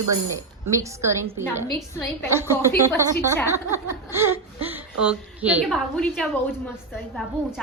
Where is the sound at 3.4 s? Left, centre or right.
Centre.